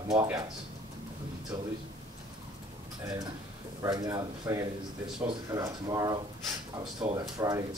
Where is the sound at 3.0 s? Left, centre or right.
Centre.